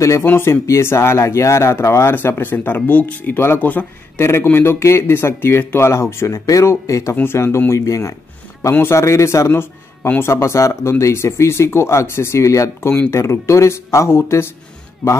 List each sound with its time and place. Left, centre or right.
0.2 s speech: left
9.5 s speech: left